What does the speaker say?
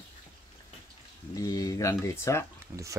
di grandezza.